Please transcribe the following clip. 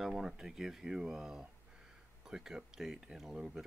I wanted to give you a quick update and a little bit